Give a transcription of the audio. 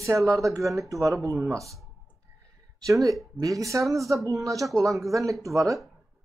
Bilgisayarlarda güvenlik duvarı bulunmaz. Şimdi bilgisayarınızda bulunacak olan güvenlik duvarı.